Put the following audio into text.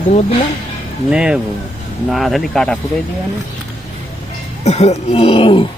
মধ্যে না। নেব না, তাহলে কাটা ফুটে দিবে না।